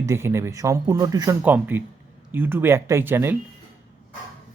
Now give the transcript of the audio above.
দেখে নেবে। সম্পূর্ণ টিউশন কমপ্লিট। ইউটিউবে একটাই চ্যানেল।